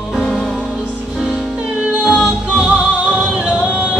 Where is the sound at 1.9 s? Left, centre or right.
Centre.